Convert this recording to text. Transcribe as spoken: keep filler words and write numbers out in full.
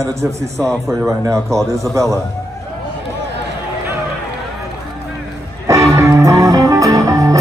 A gypsy song for you right now called Isabella.